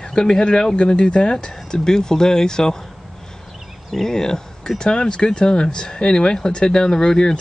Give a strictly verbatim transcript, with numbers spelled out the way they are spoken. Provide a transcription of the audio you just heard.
Gonna be headed out, gonna do that. It's a beautiful day, so yeah, good times, good times. Anyway, let's head down the road here and